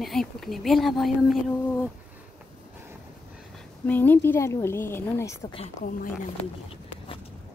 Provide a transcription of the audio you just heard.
आइपुग्ने बेला भयो मेरो। मैनै बिरालोहरूले हेर्नु न यस्तो खाएको मैला मैलीहरू।